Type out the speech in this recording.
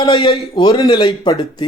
சேனையை ஒருநிலைப்படுத்தி.